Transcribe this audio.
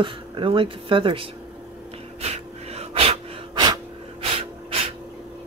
I don't like the feathers.